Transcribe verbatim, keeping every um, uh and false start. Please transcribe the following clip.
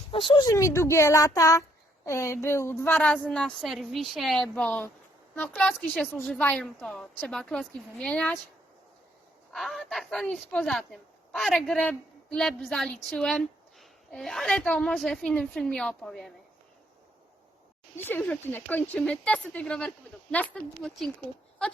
No, służy mi długie lata. Y, Był dwa razy na serwisie, bo no klocki się zużywają, to trzeba klocki wymieniać. A tak to nic poza tym. Parę greb, gleb zaliczyłem, y, ale to może w innym filmie opowiemy. Dzisiaj już odcinek kończymy. Testy tych rowerków będą w następnym odcinku.